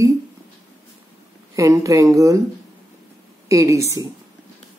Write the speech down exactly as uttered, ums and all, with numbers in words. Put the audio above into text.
And triangle A D C.